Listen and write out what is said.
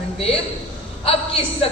देव, आपकी।